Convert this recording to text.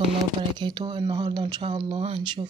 الله وبركاته. النهاردة إن شاء الله هنشوف.